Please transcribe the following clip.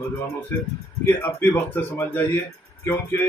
नौजवानों से कि अब भी वक्त से समझ जाइए, क्योंकि।